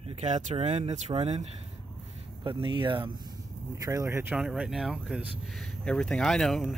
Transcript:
New cats are in, it's running. Putting the trailer hitch on it right now because everything I own